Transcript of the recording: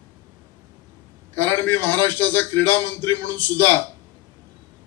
कारण मी महाराष्ट्राचा क्रीडा मंत्री म्हणून सुद्धा.